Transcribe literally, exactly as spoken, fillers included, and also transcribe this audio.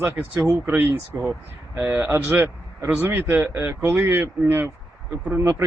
Захист всього українського. Е, Адже, розумієте, е, коли м, в- наприклад,